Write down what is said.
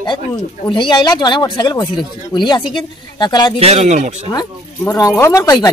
ଓହ୍ଲେଇ ଆଇଲା, ଜଣେ ମୋଟରସାଇକେଲ ବସି ରହିଛି। ଓହ୍ଲେଇ ଆସିକି ତାକୁ କହିଲା, ଦିଦି। ରଙ୍ଗର ମୋଟରସାଇକେଲ? ହଁ, ମୋ ରଙ୍ଗ ମୋର କହିପାରିବି।